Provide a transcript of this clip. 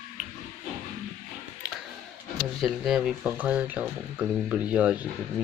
और चलते हैं अभी पंखा चलाओ, गर्मी बड़ी है आज, गर्मी।